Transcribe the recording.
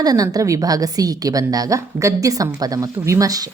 ಆದ ನಂತರ ವಿಭಾಗ ಸಿಗೆ ಬಂದಾಗ ಗದ್ಯ ಸಂಪದ ಮತ್ತು ವಿಮರ್ಶೆ.